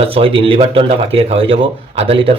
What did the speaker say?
6 দিন লিভার টনটা পাখিরে খাওয়াই যাব। আধা লিটার।